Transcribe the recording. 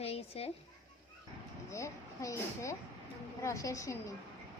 হয়ে গেছে, যে হয়ে গেছে রসের সিন্নি।